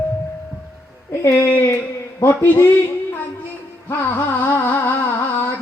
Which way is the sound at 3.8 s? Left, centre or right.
Left.